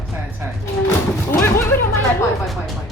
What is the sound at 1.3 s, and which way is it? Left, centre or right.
Speech, left.